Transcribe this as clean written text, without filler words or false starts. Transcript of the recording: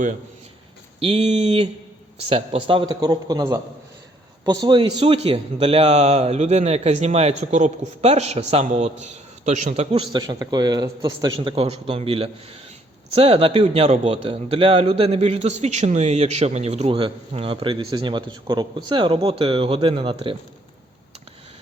І все, поставити коробку назад. По своїй суті, для людини, яка знімає цю коробку вперше, саме от точно таку ж, з точно такого ж автомобіля, це на півдня роботи. Для людини більш досвідченої, якщо мені вдруге прийдеться знімати цю коробку, це роботи години на 3.